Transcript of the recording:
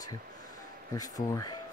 2, there's 4.